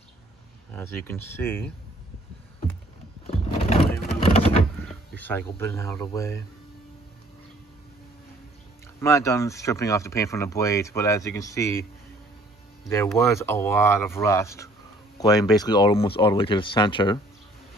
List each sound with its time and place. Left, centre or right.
0.7 s speech: centre
3.3 s a sound: centre
4.8 s speech: centre
9.0 s speech: centre
12.9 s speech: centre